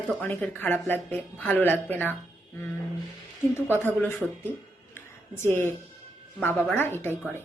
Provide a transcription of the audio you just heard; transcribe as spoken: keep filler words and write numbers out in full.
তো অনেকের খারাপ লাগবে, ভালো লাগবে না, কিন্তু কথাগুলো সত্যি যে মা বাবারা এটাই করে।